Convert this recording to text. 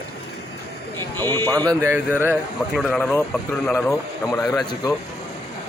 அவங்களுக்கு பணம் தான் தேவை தவிர மக்களோட நலனோ பக்தரோட நலனோ நம்ம நகராட்சிக்கோ.